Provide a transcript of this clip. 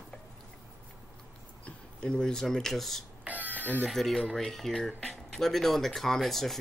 Anyways, let me just end the video right here. Let me know in the comments if